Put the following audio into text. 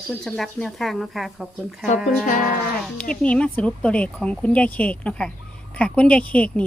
คุณสำหรับแนวทางเนาะค่ะ ขอบคุณค่ะ ขอบคุณค่ะ คลิปนี้มาสรุปตัวเลขของคุณยายเค้กเนาะค่ะ ค่ะ คุณยายเค้กนี่